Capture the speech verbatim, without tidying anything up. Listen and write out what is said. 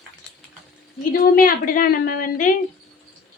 இதுவுமே அப்படி தான் நம்ம வந்து.